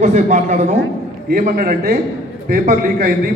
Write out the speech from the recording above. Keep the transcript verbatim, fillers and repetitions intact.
ఎక్కువసేపు మాట్లాడను. ఏమన్నాడంటే పేపర్ లీక్ అయింది.